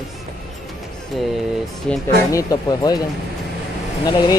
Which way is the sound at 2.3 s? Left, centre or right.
Centre.